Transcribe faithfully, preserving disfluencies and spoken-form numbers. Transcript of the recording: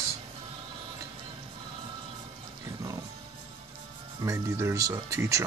You know, maybe there's a teacher.